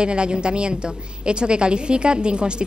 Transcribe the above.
En el Ayuntamiento, hecho que califica de inconstitucional.